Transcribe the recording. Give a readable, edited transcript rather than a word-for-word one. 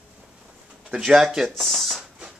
The Jackets.